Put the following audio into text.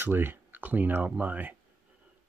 Clean out my